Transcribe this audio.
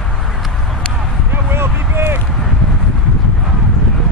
Yeah, Will, be big.